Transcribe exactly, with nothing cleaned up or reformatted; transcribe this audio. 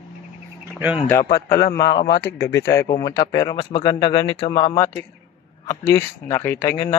Yun, dapat pala mga kamatik, gabi tayo pumunta, pero mas maganda ganito mga kamatik. At least nakita nyo na.